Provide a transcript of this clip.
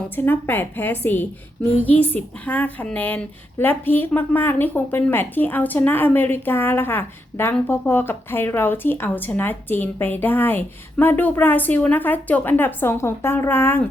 ชนะ 8 แพ้ 4 มี 25 คะแนน และพีคมากๆ นี่คงเป็นแมตช์ที่เอาชนะอเมริกาละค่ะ ดังพอๆกับไทยเราที่เอาชนะจีนไปได้ มาดูบราซิลนะคะ จบอันดับ 2 ของตาราง